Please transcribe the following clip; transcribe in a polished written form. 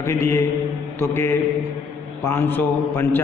લખી દઈએ તો કે 555.